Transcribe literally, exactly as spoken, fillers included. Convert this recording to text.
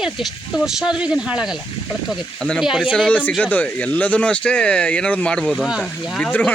ಇರುತ್ತೆ, ಎಷ್ಟು ವರ್ಷ ಆದ್ರೂ ಇದನ್ನ ಹಾಳಾಗಲ್ಲ, ಕೊಳತೋಗೈತೆ. ಅಂದ್ರೆ ನಮ್ಮ ಪರಿಸರದಲ್ಲಿ ಸಿಗೋದು ಎಲ್ಲದನ್ನೂ ಅಷ್ಟೇ, ಏನಾದ್ರು ಒಂದು ಮಾಡ್ಬೋದು ಅಂತ ಬಿದ್ರು.